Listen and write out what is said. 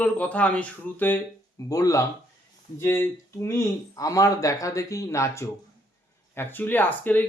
কথা আমি শুরুতে বললাম যে তুমি আমার দেখা দেখি নাচো। অ্যাকচুয়ালি আজকের এই